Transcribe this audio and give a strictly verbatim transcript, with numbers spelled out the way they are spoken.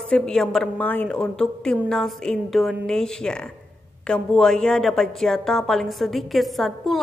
Persib yang bermain untuk Timnas Indonesia. Kambuaya dapat jatah paling sedikit saat pulang.